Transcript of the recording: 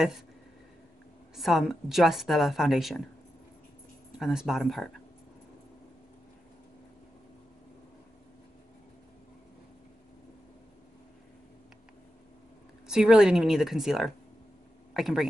With some just the foundation on this bottom part. So you really didn't even need the concealer. I can bring